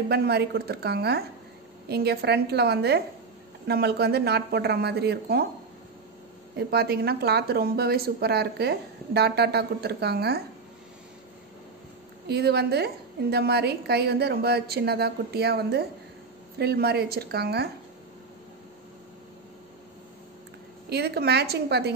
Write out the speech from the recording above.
Ribbon மாதிரி கொடுத்துருக்காங்க. இங்கே ஃப்ரண்ட்டில் வந்து நம்மளுக்கு வந்து நாட் போடுற மாதிரி இருக்கும். இது பார்த்திங்கன்னா கிளாத் ரொம்பவே சூப்பராக இருக்குது. டாட் டாட்டாக கொடுத்துருக்காங்க. இது வந்து இந்த மாதிரி கை வந்து ரொம்ப சின்னதாக குட்டியாக வந்து ஃப்ரில் மாதிரி வச்சுருக்காங்க. இதுக்கு மேட்சிங் பார்த்திங்கன்னா.